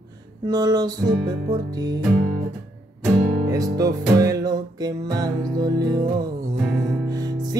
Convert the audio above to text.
No lo supe por ti. Esto fue lo que más dolió.